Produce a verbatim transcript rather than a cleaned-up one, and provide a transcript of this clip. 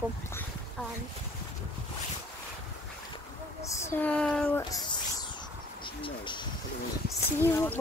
Um, so, see you.